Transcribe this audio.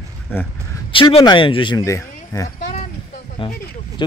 예. 7번 아이언 주시면 돼요. 예. 맞바람 있어서 캐리로.